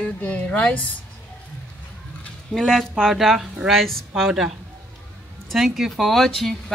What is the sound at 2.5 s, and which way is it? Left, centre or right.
Speech, centre.